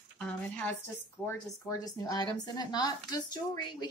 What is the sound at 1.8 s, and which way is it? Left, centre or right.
Speech, centre.